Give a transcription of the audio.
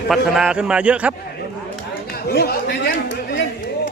พัฒนาขึ้นมาเยอะครับ ใจเย็นใจเย็น